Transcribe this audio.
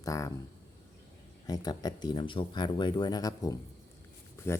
ตาม ให้กับแอดตีนำโชคพารวยด้วยนะครับผม เพื่อ